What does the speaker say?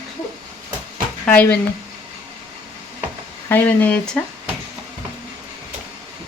Hi bunny, hi bunny ചേച്ചാ.